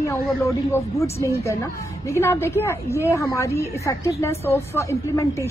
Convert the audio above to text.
Overloading of goods नहीं करना। लेकिन आप देखिए, ये हमारी effectiveness of implementation.